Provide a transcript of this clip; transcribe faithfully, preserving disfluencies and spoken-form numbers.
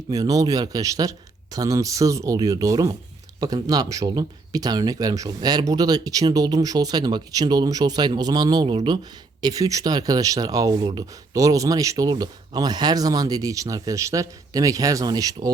Gitmiyor. Ne oluyor arkadaşlar? Tanımsız oluyor. Doğru mu? Bakın ne yapmış oldum? Bir tane örnek vermiş oldum. Eğer burada da içini doldurmuş olsaydım, bak içini doldurmuş olsaydım o zaman ne olurdu? F üç de arkadaşlar A olurdu. Doğru, o zaman eşit olurdu. Ama her zaman dediği için arkadaşlar demek ki her zaman eşit.